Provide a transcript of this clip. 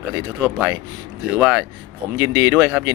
กติทั่วๆไป ถือว่าผมยินดีด้วยครับ